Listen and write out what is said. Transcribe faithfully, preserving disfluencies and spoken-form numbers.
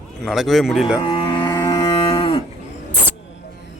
நடக்கவே முடியல.